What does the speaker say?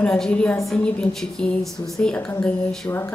Najeriya sun yi bincike sosai akan ganyen shuwaka.